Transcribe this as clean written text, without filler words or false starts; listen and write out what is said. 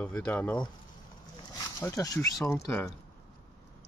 Wydano. Chociaż już są te.